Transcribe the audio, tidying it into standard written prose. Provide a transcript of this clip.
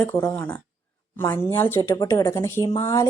കുറവാണ്. മഞ്ഞാൽ ചുറ്റപ്പെട്ട് കിടക്കുന്ന ഹിമാലയ.